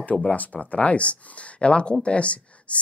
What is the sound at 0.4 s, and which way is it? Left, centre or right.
A woman's voice, left.